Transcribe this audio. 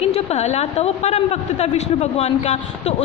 जो प्रहलाद था वो परम भक्त था विष्णु भगवान का, तो।